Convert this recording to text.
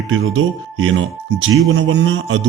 ಬಿಟ್ಟಿರೋದೋ ಏನೋ. ಜೀವನವನ್ನ ಅದು.